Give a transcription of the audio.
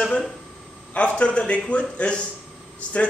After the liquid is straight.